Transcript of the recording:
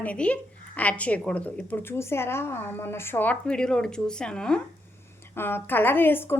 అనేది యాడ్ చేయకూడదు. ఇప్పుడు చూసారా, మొన్న షార్ట్ వీడియోలో ఒకటి చూశాను, కలర్ వేసుకుని.